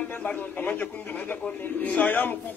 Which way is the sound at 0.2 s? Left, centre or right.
Left.